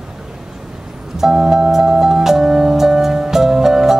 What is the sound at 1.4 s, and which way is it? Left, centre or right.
Music, right.